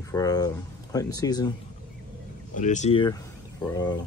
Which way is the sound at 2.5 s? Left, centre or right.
Left.